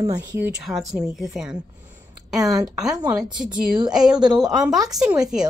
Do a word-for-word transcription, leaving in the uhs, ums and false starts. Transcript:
I'm a huge Hatsune Miku fan, and I wanted to do a little unboxing with you.